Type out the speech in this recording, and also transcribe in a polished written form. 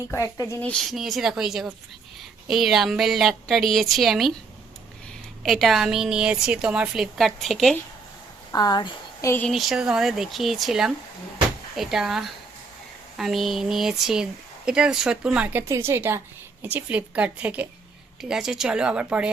কয়েকটা জিনিস নিয়েছি, দেখো এই যে এই রামবেল একটা নিয়েছি আমি, এটা আমি নিয়েছি তোমার ফ্লিপকার্ট থেকে। আর এই জিনিসটা তো তোমাদের দেখিয়েছিলাম, এটা আমি নিয়েছি, এটা সোদপুর মার্কেট থেকে নিয়েছি, এটা নিয়েছি ফ্লিপকার্ট থেকে। ঠিক আছে, চলো আবার পরে।